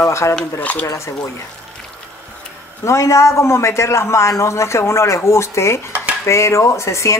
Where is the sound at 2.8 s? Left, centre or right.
Left.